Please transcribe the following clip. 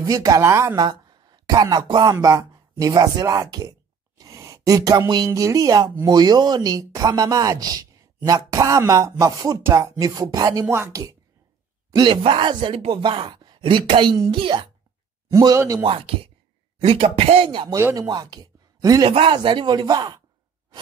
Vika laana kana kwamba ni vazi lake, ikamwingilia moyoni kama maji na kama mafuta mifupani mwake. Lile vazi alipovaa likaingia moyoni mwake, likapenya moyoni mwake, lile vazi alivyolivaa.